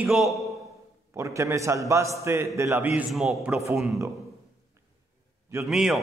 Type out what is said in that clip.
Porque me salvaste del abismo profundo. Dios mío,